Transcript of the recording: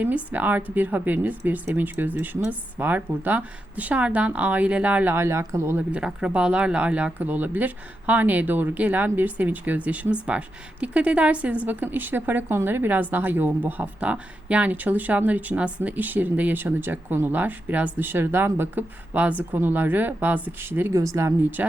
Ve artı bir haberiniz, bir sevinç gözyaşımız var burada. Dışarıdan ailelerle alakalı olabilir, akrabalarla alakalı olabilir. Haneye doğru gelen bir sevinç gözyaşımız var. Dikkat ederseniz bakın iş ve para konuları biraz daha yoğun bu hafta. Yani çalışanlar için aslında iş yerinde yaşanacak konular. Biraz dışarıdan bakıp bazı konuları, bazı kişileri gözlemleyeceğiz.